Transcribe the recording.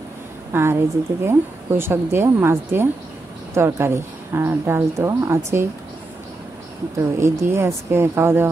আর এই দিকে পুঁই শাক দিয়ে মাছ দিয়ে তরকারি, আর ডাল তো আছেই। তো এই দিয়ে আজকে খাওয়া দাওয়া।